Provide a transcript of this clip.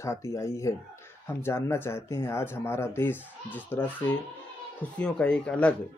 दिखाती आई है। हम जानना चाहते हैं आज हमारा देश जिस तरह से खुशियों का एक अलग।